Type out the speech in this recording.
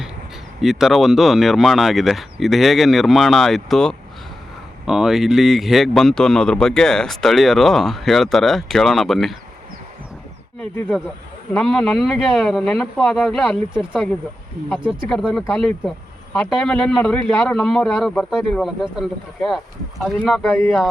ಈ ಥರ ಒಂದು ನಿರ್ಮಾಣ ಆಗಿದೆ. ಇದು ಹೇಗೆ ನಿರ್ಮಾಣ ಆಯಿತು, ಇಲ್ಲಿ ಈಗ ಹೇಗೆ ಬಂತು ಅನ್ನೋದ್ರ ಬಗ್ಗೆ ಸ್ಥಳೀಯರು ಹೇಳ್ತಾರೆ, ಕೇಳೋಣ ಬನ್ನಿ. ಇದ್ದಿದ್ದದು ನನಗೆ ನೆನಪು ಆದಾಗಲೇ ಅಲ್ಲಿ ಚರ್ಚ್ ಆಗಿದ್ದು. ಆ ಚರ್ಚ್ ಕಟ್ಟಿದಾಗಲೂ ಖಾಲಿ ಇತ್ತು. ಆ ಟೈಮಲ್ಲಿ ಏನು ಮಾಡಿದ್ರು, ಇಲ್ಲಿ ಯಾರು ನಮ್ಮವ್ರು ಯಾರು ಬರ್ತಾ ಇರ್ಲಿಲ್ವಲ್ಲ ದೇವಸ್ಥಾನದ ಹತ್ರಕ್ಕೆ. ಅದು ಇನ್ನೂ ಈ.